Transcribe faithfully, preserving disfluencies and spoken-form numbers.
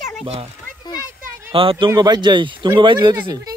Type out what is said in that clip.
বা হ্যাঁ, তুমগো বাইক যাই, তুমগো বাইক যাইতেছি।